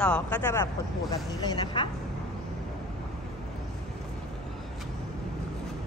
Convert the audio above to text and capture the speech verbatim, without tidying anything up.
ต่อก็จะแบบโหดๆแบบนี้เลยนะคะ